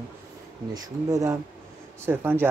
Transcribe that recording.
نشون بدم. صرفا.